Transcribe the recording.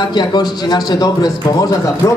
Jakości nasze dobre z Pomorza.